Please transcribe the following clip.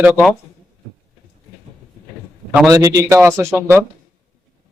এরকম। আমাদের হিটিংটাও আছে সুন্দর।